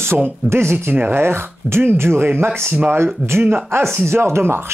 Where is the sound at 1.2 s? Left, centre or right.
Right.